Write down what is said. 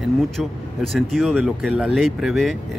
En mucho el sentido de lo que la ley prevé.